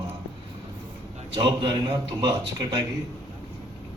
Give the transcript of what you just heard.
ಜವಾಬ್ದಾರಿನ ತುಂಬ ಅಚ್ಚುಕಟ್ಟಾಗಿ.